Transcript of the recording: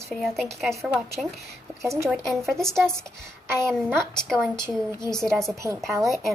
Video. Thank you guys for watching. Hope you guys enjoyed. And for this desk, I am not going to use it as a paint palette, and